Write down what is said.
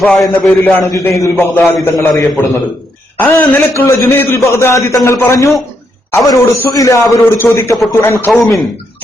എന്ന പേരിലാണ് ജുനൈദുൽ ബഗ്ദാദി തങ്ങൾ അറിയപ്പെടുന്നത്. ആ നിലക്കുള്ള ജുനൈദുൽ ബഗ്ദാദി തങ്ങൾ പറഞ്ഞു, അവരോട് സുഇല, അവരോട് ചോദിക്കപ്പെട്ടു, അൻ ഖൗമിൻ,